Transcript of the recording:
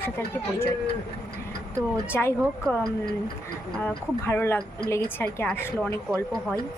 সাথে আর কি পরিচয়। তো যাই হোক, খুব ভালো লেগেছে আর কি, আসলো, অনেক গল্প হয়।